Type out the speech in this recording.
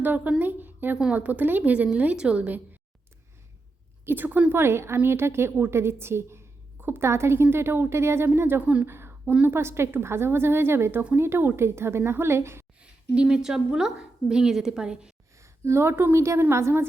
দরকার নেই, এরকম অল্প তেলেই ভেজে নিলেই চলবে। কিছুক্ষণ পরে আমি এটাকে উল্টে দিচ্ছি। খুব তাড়াতাড়ি কিন্তু এটা উল্টে দেওয়া যাবে না, যখন অন্য পাশটা একটু ভাজা ভাজা হয়ে যাবে তখনই এটা উল্টে দিতে হবে, না হলে ডিমের চপগুলো ভেঙে যেতে পারে। লো টু মিডিয়ামের মাঝামাঝি।